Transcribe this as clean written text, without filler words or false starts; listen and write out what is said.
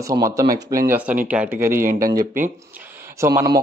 So మొత్తం explain చేస్తాను ఈ కేటగిరీ ఏంటని చెప్పి. సో మనం.